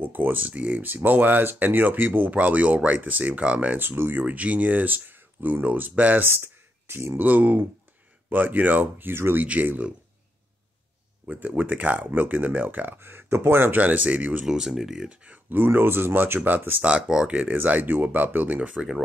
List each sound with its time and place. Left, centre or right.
0.0 s speech: right
3.7 s speech: right
4.3 s speech: right
6.2 s a sound: right
7.2 s speech: right
9.1 s speech: right
9.4 s speech: right
11.2 s speech: right
13.7 s speech: right
14.4 s speech: centre
15.0 s speech: right
15.5 s speech: right
17.1 s speech: centre
17.5 s speech: right